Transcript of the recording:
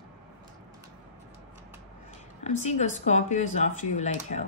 I'm seeing a Scorpio is after you like hell.